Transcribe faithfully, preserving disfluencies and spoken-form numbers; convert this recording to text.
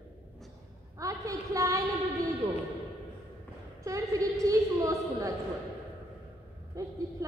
Okay, kleine Bewegung. Schön für die Tiefenmuskulatur. Richtig.